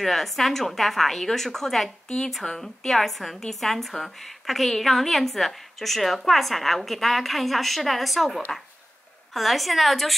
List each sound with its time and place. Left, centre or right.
0.0 s a woman's voice: centre
2.6 s a woman's voice: centre